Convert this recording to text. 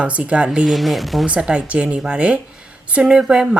စီကလေယာဉ်နဲ့ဗုံးဆက်တိုက်ကြဲနေပါတယ်။ဆွေးနွေးပွဲမှ